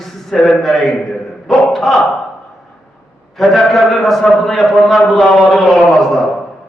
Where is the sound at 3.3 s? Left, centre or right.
Centre.